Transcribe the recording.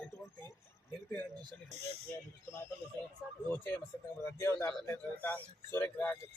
ఎటువంటి negative energies. సూర్యగ్రహ.